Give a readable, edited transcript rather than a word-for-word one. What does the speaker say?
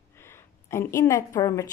And in that pyramid